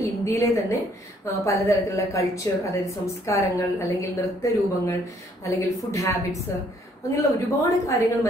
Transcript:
ഇന്ത്യയിലെ തന്നെ പലതരത്തിലുള്ള കൾച്ചർ, അതായത് സംസ്കാരങ്ങൾ, അല്ലെങ്കിൽ നൃത്തരൂപങ്ങൾ, അല്ലെങ്കിൽ ഫുഡ് ഹാബിറ്റ്സ്, അങ്ങനെയുള്ള ഒരുപാട് കാര്യങ്ങൾ.